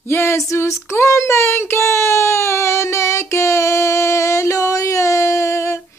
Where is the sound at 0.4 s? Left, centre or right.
Left.